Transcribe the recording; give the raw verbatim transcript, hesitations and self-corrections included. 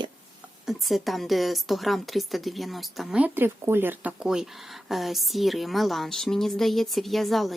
Це там, де сто грам триста дев'яносто метрів, колір такий сірий меланж, мені здається, в'язала.